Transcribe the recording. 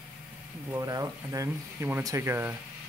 Blow it out, and then you want to take a